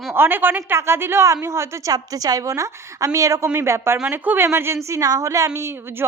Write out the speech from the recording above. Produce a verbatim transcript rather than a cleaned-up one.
অনেক অনেক টাকা দিলেও আমি হয়তো চাপতে চাইবো না। আমি এরকমই ব্যাপার, মানে খুব এমার্জেন্সি না হলে আমি।